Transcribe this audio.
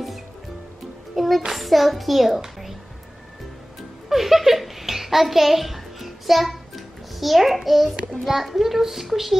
It looks so cute. Okay, so here is that little squishy.